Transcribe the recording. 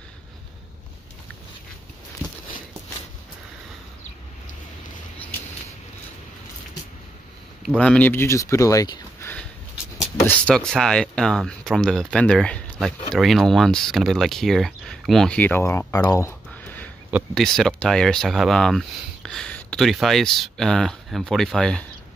But I mean, if you just put it like the stock side from the fender, like the original ones, it's gonna be like here, it won't hit at all. But this set of tires, I have 235s and 45.